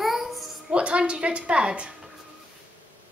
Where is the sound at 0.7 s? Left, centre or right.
Right.